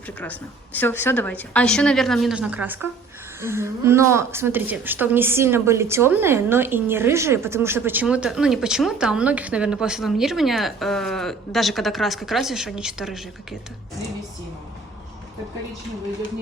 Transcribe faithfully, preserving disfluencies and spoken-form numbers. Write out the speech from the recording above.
Прекрасно. Все, все, давайте. А еще, наверное, мне нужна краска. Но, смотрите, чтобы не сильно были темные, но и не рыжие, потому что почему-то, ну не почему-то, а у многих, наверное, после ламинирования, э, даже когда краской красишь, они что-то рыжие какие-то. Древесину. Так коричневый идет.